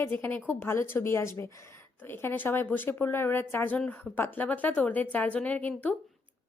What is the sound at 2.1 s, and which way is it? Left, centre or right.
A woman's voice, left.